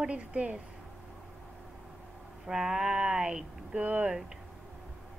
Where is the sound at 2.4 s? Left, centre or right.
Centre.